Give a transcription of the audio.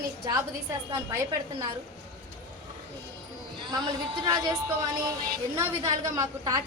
Job తీసేస్తామని భయపెడుతున్నారు. మమ్మల్ని withdraw చేసుకోమని ఎన్నో విధాలుగా మాకు టార్చర్.